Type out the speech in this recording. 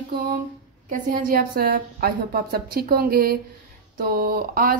कैसे हैं जी आप सब? I hope आप सब ठीक होंगे। तो आज